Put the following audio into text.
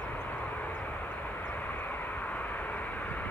(no speech)